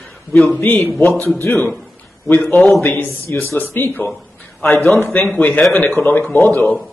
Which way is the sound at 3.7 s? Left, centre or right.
Left.